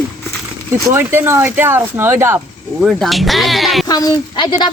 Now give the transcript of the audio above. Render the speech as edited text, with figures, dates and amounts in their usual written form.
তুই কইতে না হইতে হারস না ওই ডাব। ওরে ডাব। এই যে ডাব খামু, এই যে ডাব।